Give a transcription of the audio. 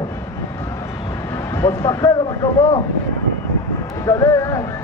Va-tu marcher, là, Marco pas? Désolé, hein?